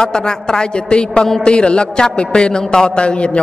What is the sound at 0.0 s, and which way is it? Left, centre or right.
A woman's voice, centre.